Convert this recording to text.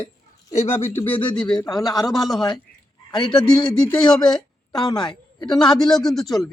এইভাবে একটু বেঁধে দিবে, তাহলে আরও ভালো হয়। আর এটা দিতেই হবে তাও নয়, এটা না দিলেও কিন্তু চলবে।